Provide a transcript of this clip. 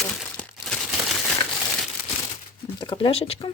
Така пляшечка.